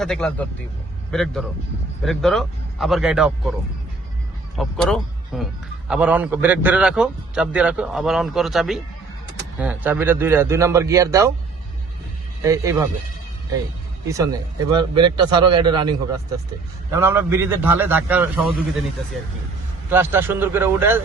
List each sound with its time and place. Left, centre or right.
0.0 s a man's voice: centre
4.5 s a man's voice: centre
12.4 s a man's voice: centre
14.1 s a man's voice: centre
19.9 s a man's voice: centre